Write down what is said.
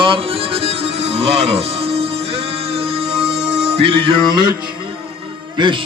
Var olsun. Bir günlük 5.